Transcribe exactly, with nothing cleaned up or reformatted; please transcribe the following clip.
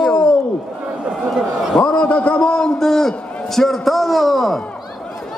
Ворота команды Чертанова.